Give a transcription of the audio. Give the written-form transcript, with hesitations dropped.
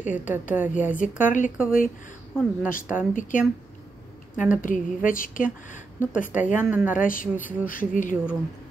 Этот вязик карликовый, он на штамбике, на прививочке, но постоянно наращивает свою шевелюру.